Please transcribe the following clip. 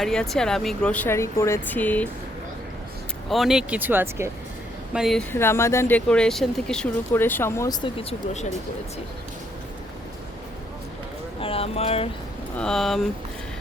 দাঁড়িয়ে আছি আর আমি গ্রোসারি করেছি অনেক কিছু আজকে, মানে রামাদান ডেকোরেশন থেকে শুরু করে সমস্ত কিছু গ্রোসারি করেছি। আর আমার